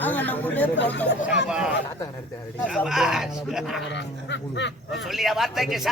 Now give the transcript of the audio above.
நாங்க நம்ம போட்டோம். சொல்லிய வார்த்தைக்கு.